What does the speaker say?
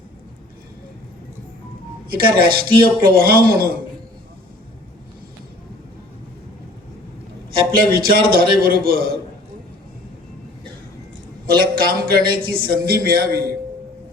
एका राष्ट्रीय प्रवाह म्हणून आपल्या विचारधारेबरोबर मला काम करण्याची संधी मिळावी.